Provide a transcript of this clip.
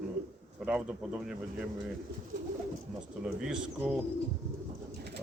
Prawdopodobnie będziemy na stanowisku.